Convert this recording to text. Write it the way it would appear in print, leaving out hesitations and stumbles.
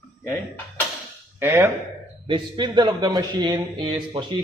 Okay? And the spindle of the machine is positioned.